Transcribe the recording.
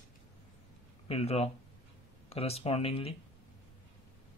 We'll draw correspondingly.